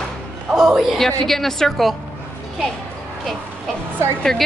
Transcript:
Oh, yeah. You have to get in a circle. Okay. Sorry. Here, get